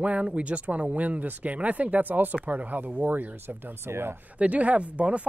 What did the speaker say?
When we just want to win this game. And I think that's also part of how the Warriors have done so well. They do have bona fide.